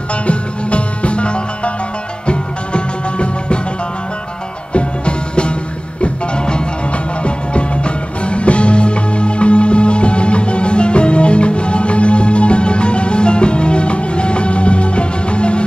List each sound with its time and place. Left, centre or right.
0.1 s music: left
4.7 s music: left